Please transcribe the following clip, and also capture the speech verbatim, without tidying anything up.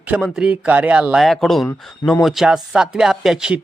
मुख्यमंत्री कार्यालयाकडून नमोच्या सातव्या हप्त्याची.